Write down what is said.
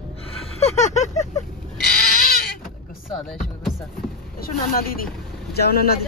गुस्सा आता है, गुस्सा। ऐशु नन्ना दीदी जाओ, नन्ना दीदी।